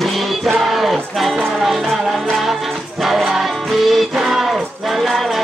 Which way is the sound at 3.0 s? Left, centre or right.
Centre.